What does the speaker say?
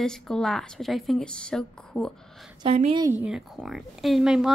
This glass, which I think is so cool. So I made a unicorn, and my mom.